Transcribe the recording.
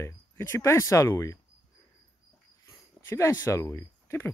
Che ci pensa lui. Ci pensa lui. Ti preoccupare.